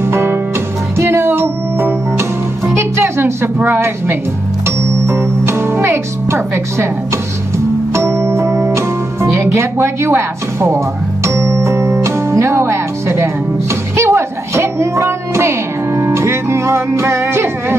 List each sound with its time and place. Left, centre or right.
0.0 s music: right
3.0 s a sound: right
3.6 s a woman's voice: right
7.9 s music: right